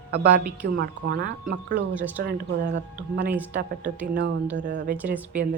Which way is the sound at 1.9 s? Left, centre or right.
Centre.